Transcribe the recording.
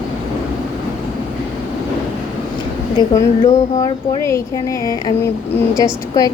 দেখুন, লো হওয়ার পরে এইখানে আমি জাস্ট কয়েক